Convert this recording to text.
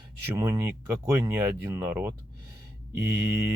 Чему никакой ни один народ. И